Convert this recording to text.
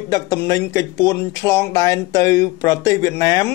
ដឹកទំនិញគេចពន្ធឆ្លងដែនទៅប្រទេសវៀតណាម។